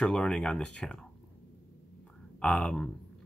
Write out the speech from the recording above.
Learning on this channel.